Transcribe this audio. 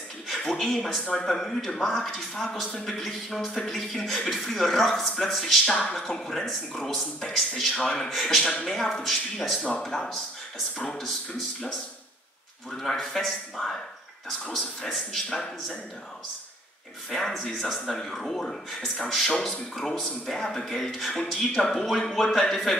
Wo ehemals nur ein paar müde Mark die Fahrkosten beglichen und verglichen, mit früher roch es plötzlich stark nach Konkurrenzen großen Backstage-Räumen. Es stand mehr auf dem Spiel als nur Applaus. Das Brot des Künstlers wurde nur ein Festmahl. Das große Fressen strahlten Sender aus. Im Fernsehen saßen dann Juroren, es kam Shows mit großem Werbegeld und Dieter Bohlen urteilte.